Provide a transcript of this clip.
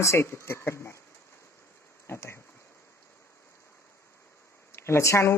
ते करणार. आता ह्याला छान.